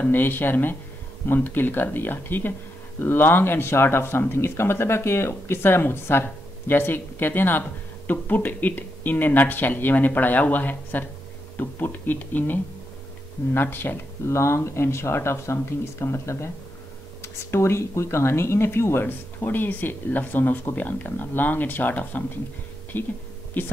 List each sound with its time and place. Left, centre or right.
0.1 s speech: left
14.3 s speech: left